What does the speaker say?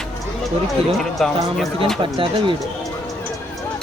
ഒരിക്കലും താമസിക്കാൻ പറ്റാത്ത വീട്.